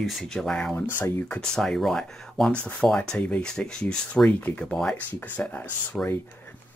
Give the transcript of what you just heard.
Usage allowance, so you could say, right, once the Fire TV sticks use 3 gigabytes, you could set that as 3.